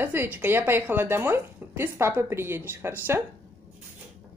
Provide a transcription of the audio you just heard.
Зоечка, я поехала домой, ты с папой приедешь, хорошо?